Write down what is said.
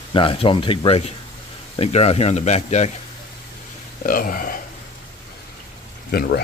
No, I told them to take a break. I think they're out here on the back deck. Oh, it's been a rough.